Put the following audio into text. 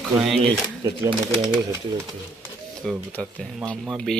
खाएंगे। कचरा मचरा सच्चे रखते। तो बताते हैं। मामा भी।